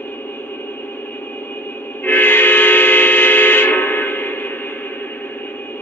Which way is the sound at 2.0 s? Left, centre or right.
Left.